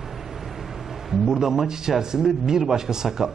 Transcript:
Burada maç içerisinde bir başka sakatlık.